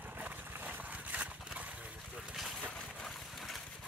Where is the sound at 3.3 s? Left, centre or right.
Centre.